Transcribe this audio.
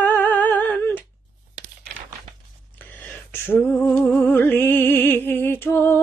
Truly he taught.